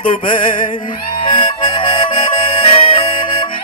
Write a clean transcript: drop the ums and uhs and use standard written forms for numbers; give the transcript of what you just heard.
Bem.